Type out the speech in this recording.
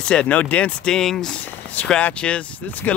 Said no dents, dings, scratches. This is a good